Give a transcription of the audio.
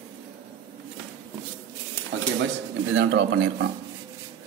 Okay boys, இப்படி தான் draw பண்ணியிருக்கணும்.